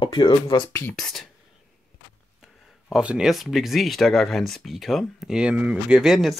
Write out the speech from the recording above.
Ob hier irgendwas piepst. Auf den ersten Blick sehe ich da gar keinen Speaker. Wir werden jetzt